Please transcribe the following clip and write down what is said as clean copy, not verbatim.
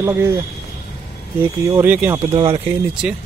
लगे एक और एक यहाँ पे लगा रखे हैं नीचे।